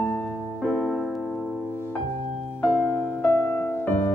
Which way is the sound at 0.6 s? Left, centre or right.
Centre.